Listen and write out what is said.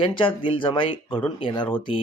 यांच्यात दिलजमाई घडून येणार होती.